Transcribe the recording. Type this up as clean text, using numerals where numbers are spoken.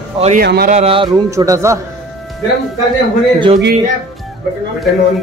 और ये हमारा रहा रूम छोटा सा, जो कि।